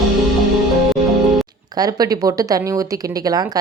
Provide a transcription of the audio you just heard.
கருப்பட்டி போட்டு தண்ணி ஊற்றி கிண்டிக்கலாம்.